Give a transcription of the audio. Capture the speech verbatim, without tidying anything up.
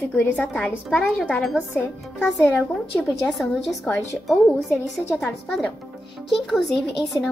Configure os atalhos para ajudar a você fazer algum tipo de ação no Discord ou use a lista de atalhos padrão, que inclusive ensina.